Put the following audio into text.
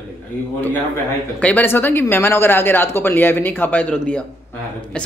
चलेगा। और यहाँ पे हाई कई बार ऐसा होता है कि मेहमान वगैरह आ गए, रात को अपन लिया फिर नहीं खा पाए तो रख दिया। हाँ, रख दिया।